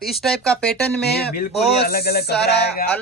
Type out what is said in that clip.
इस टाइप का पैटर्न में ये बिल्कुल ही बहुत अलग अलग कपड़ा सारा आएगा।